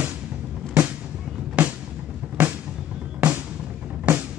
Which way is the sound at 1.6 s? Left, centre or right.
Centre.